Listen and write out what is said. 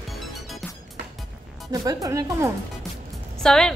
Le puedes poner como... ¿Saben?